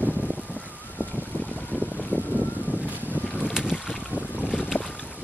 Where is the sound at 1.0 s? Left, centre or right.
Left.